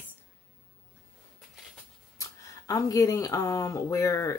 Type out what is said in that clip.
I'm getting where